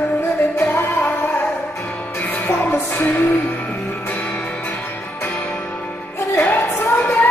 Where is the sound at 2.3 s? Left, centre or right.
Left.